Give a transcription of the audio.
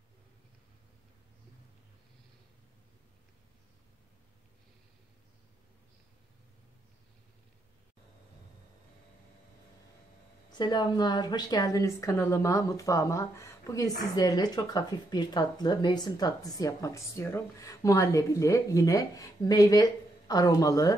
Selamlar, hoş geldiniz kanalıma, mutfağıma. Bugün sizlerle çok hafif bir tatlı, mevsim tatlısı yapmak istiyorum. Muhallebili, yine meyve aromalı.